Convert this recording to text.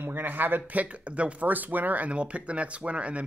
We're going to have it pick the first winner, and then we'll pick the next winner, and then